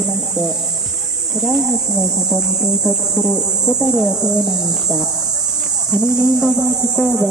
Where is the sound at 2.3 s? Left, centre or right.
Centre.